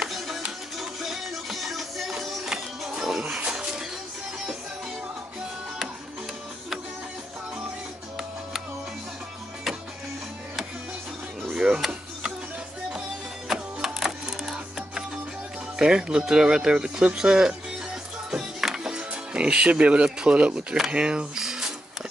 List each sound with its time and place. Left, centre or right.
0.0 s music: centre
11.5 s music: centre
13.5 s music: centre
15.8 s speech: centre
18.3 s music: centre
20.9 s speech: centre